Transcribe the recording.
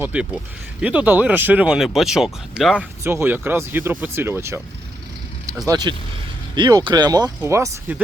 Типу. І додали розширювальний бачок для цього якраз гідропідсилювача. Значить, і окремо у вас іде.